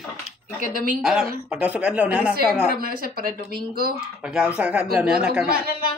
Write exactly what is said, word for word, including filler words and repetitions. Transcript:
Ika Domingo. Anak, pagkausok adlaw ni anak ka nga. Reserve ra man siya para Domingo. Pagkausok adlaw ni anak ka nga. Ugma na lang.